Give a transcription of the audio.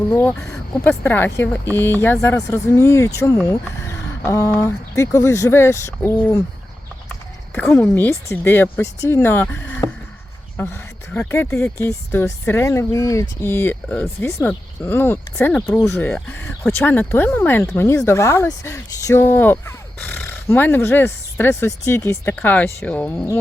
Було купа страхів, і я зараз розумію, чому. Ти коли живеш у такому місті, де постійно то ракети якісь, то сирени виють, і, звісно, ну, це напружує. Хоча на той момент мені здавалось, що в мене вже стресостійкість така, що